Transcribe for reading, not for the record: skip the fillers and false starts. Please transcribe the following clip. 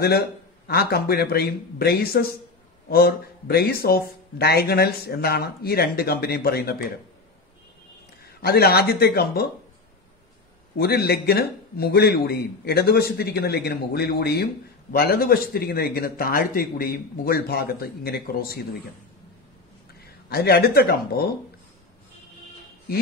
അതിൽ ആ കമ്പിനെ പറയും braces or brace of diagonals എന്നാണ് ഈ രണ്ട് കമ്പിനെയും പറയുന്ന പേര്. അതിൽ ആദ്യത്തെ കമ്പ് ഒരു ലെഗിന് മുകളിലൂടെയും, ഇടതുവശത്തിരിക്കുന്ന ലെഗിന് മുകളിലൂടെയും വലതുവശത്തിരിക്കുന്ന ലെഗിന് താഴത്തേക്കൂടെയും മുകൾ ഭാഗത്ത് ഇങ്ങനെ ക്രോസ് ചെയ്ത് വയ്ക്കണം. അതിന്റെ അടുത്ത കമ്പ് ഈ